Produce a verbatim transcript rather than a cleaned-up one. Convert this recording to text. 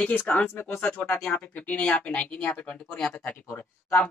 देखिए इसका अंश में कौन सा छोटा था, यहाँ पे फिफ्टीन है, यहाँ पे नाइनटीन, यहाँ पे ट्वेंटी फोर, यहाँ पे थर्टी फोर है। तो आप।